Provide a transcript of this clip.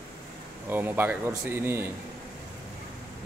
Oh, mau pakai kursi ini.